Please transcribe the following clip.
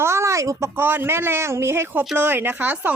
ล้ออะไหล่อุปกรณ์แม่แรงมีให้ครบเลยนะคะ